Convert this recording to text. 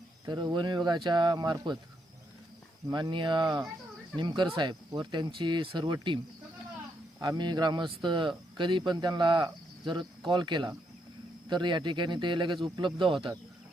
तर वन विभागाच्या मार्फत माननीय निमकर साहेब व त्यांची सर्व टीम, आम्ही ग्रामस्थ कधी पण त्यांना जर कॉल केला तर या ठिकाणी ते लगेच उपलब्ध होतात.